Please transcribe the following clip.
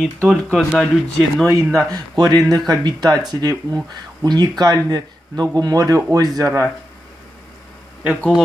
Не только на людей, но и на коренных обитателей уникальны Многоморье озера.